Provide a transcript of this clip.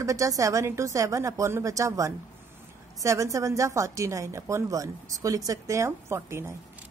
बचा 7 into 7 upon में बचा 1, 7 7 जा 49 अपॉन 1, इसको लिख सकते हैं हम 49।